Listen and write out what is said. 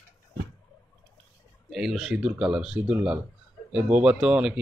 এই হলো সিঁদুর কালার, সিঁদুর লাল। এই বোবা তো অনেক।